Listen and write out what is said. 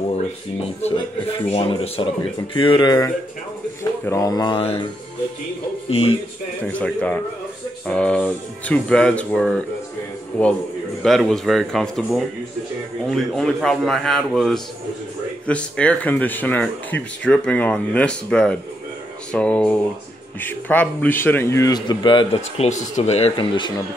Or if you wanted to set up your computer, get online, eat, things like that. Two beds were, well, the bed was very comfortable. Only problem I had was this air conditioner keeps dripping on this bed. So you probably shouldn't use the bed that's closest to the air conditioner.